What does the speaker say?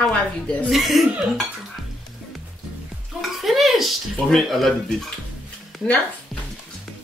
How I view this. I'm finished. For me, I like the beef. No.